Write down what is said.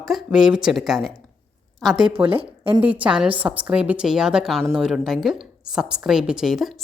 വേവിച്ചെടുക്കാൻ. അതേപോലെ എന്റെ ഈ ചാനൽ സബ്സ്ക്രൈബ് ചെയ്യാതെ കാണുന്നവരുണ്ടെങ്കിൽ സബ്സ്ക്രൈബ് ചെയ്ത്.